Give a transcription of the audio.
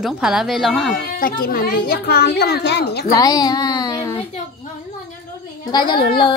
Đúng phải là về lo ha. Ta chỉ mà đi con lông thế này. Lại mà. Cái cho lửa lơ.